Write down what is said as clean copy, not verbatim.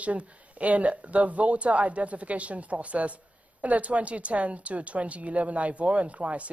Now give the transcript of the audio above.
In the voter identification process in the 2010 to 2011 Ivorian crisis.